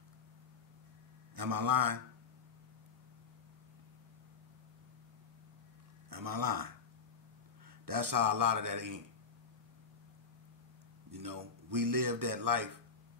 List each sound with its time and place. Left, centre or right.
1.3 s speech: right
6.0 s speech: right
7.8 s speech: right
11.1 s speech: right